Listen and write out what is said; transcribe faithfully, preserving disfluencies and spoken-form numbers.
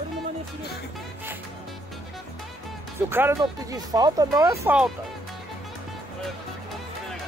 Se o cara não pedir falta, não é falta.